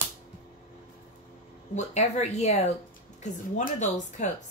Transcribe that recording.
Whatever, yeah, because one of those cups.